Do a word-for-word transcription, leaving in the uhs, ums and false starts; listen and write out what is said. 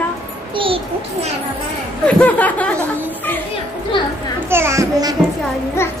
Please. कैसे आ रही है?